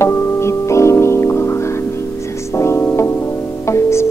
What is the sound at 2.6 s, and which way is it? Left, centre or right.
Music, left.